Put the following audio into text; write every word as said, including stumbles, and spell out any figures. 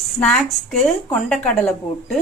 ஸ்நாக்ஸ்க்கு கொண்டக்கடலை போட்டு.